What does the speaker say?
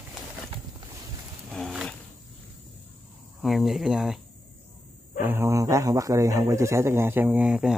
Nghe gì cả nhà ơi. Không bắt ra đi, không quay chia sẻ cho cả nhà xem nghe cả nhà.